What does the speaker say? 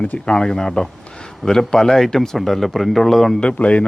കാണിക്കുന്നത് കേട്ടോ. അതിൽ പല ഐറ്റംസ് ഉണ്ട്. അതിൽ പ്രിന്റ് ഉള്ളതുണ്ട്, പ്ലെയിൻ.